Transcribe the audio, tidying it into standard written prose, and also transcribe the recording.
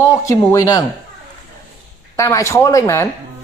កជាមួយនឹងតាមអាចឈរលេខប៉ុន្មាន?